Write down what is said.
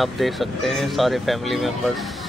आप देख सकते हैं सारे फैमिली मेम्बर्स।